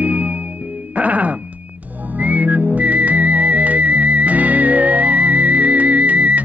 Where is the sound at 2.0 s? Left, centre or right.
Right.